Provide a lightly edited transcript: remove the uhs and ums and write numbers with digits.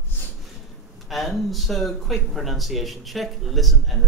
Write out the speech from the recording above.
And so, quick pronunciation check. Listen and